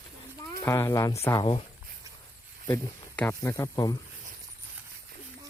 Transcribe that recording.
พาหลานสาว เป็นกลับนะครับผม